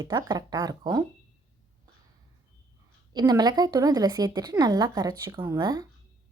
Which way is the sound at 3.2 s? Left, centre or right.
Centre.